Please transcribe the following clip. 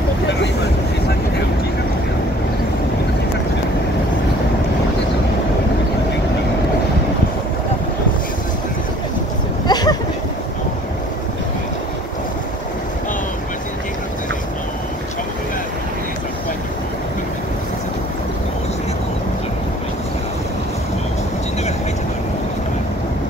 だから今、小さいんだよ。小さくてよ。こんな小さくて。これでちょっと、これで。